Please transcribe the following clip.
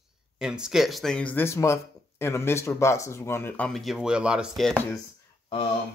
And sketch things this month in the mystery boxes, I'm gonna give away a lot of sketches.